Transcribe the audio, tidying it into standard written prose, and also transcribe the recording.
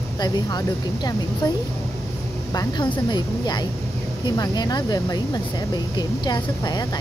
Tại vì họ được kiểm tra miễn phí. Bản thân Sammy cũng vậy. Khi mà nghe nói về Mỹ mình sẽ bị kiểm tra sức khỏe tại.